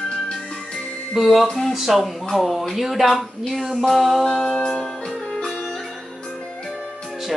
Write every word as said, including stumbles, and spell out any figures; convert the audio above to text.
Bước sông hồ như đắm như mơ.